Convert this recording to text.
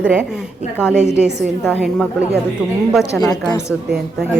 ಈ college days ಇಂಥ ಹೆಣ್ಮಕ್ಳಿಗೆ ಅದು ತುಂಬ ಚೆನ್ನಾಗಿ ಕಾಣಿಸುತ್ತೆ ಅಂತ ಹೇಳಿ.